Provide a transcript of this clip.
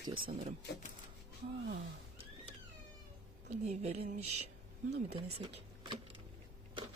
Diyor sanırım. Aa, bu Nivell'inmiş. Bunu da mı denesek?